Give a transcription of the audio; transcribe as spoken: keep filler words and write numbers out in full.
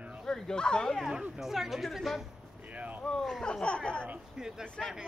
There you go, son. Yeah. Sorry, Go get it, son. Yeah. Oh. It's okay.